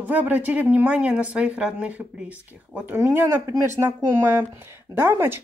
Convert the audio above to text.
Вы обратили внимание на своих родных и близких. Вот у меня, например, знакомая дамочка.